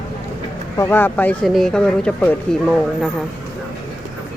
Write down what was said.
เพราะว่าไปรษณีย์ก็ไม่รู้จะเปิดกี่โมงนะคะ